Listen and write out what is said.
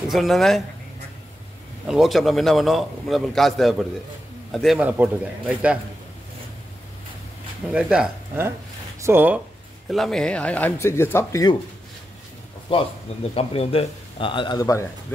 சொன்னேன், work shop நம்ம என்ன பண்ணோம், நம்மளுக்கு காசு தேவைப்படுது, அதே மாதிரி நான் போட்டிருக்கேன். ரைட்டா? ரைட்டா? ஆ, ஸோ எல்லாமே I'm just up to you. Of course இந்த கம்பெனி வந்து அது பாருங்கள்.